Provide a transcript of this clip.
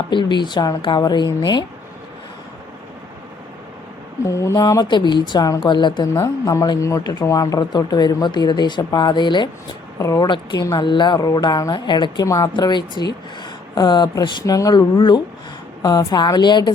കാപ്പിൽ ബീച്ചാണ് കവർ ചെയ്യുന്നത്. മൂന്നാമത്തെ ബീച്ചാണ് കൊല്ലത്തുനിന്ന് നമ്മളിങ്ങോട്ട് ട്രിവാൻഡ്രത്തോട്ട് വരുമ്പോൾ തീരദേശ പാതയിലെ റോഡൊക്കെ നല്ല റോഡാണ്. ഇടയ്ക്ക് മാത്രമേ ഇച്ചിരി പ്രശ്നങ്ങളുള്ളൂ. ഫാമിലിയായിട്ട്.